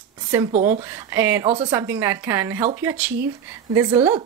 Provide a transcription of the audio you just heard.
Simple, and also something that can help you achieve this look.